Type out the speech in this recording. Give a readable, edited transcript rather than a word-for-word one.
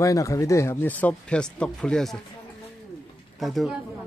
Bai na khabi de, apni sob face tok phuli ase. Tai tu.